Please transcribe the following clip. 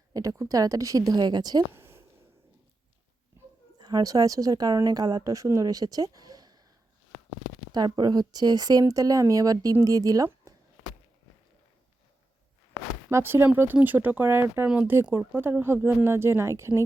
এটা খুব তাড়াতাড়ি সিদ্ধ হয়ে গেছে। আর সয়া সসের কারণে কালারটা সুন্দর এসেছে। তারপরে হচ্ছে সেম তেলে আমি আবার ডিম দিয়ে দিলাম। ভাবছিলাম প্রথম ছোটো কড়াইটার মধ্যে করবো, তারপর ভাবলাম না যে না, এখানেই।